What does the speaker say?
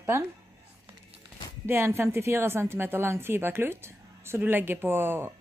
Det er en 54 cm lang fiberklut som du legger på.